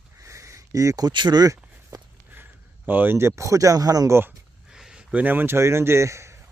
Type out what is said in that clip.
이 고추를 이제 포장하는 거, 왜냐면 저희는 이제